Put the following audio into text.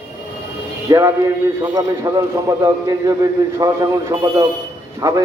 জেলা বিএনপির সংগ্রামী সাধারণ সম্পাদক, কেন্দ্রীয় বিএনপির সহ সাংগঠনিক সম্পাদক, সাবেক।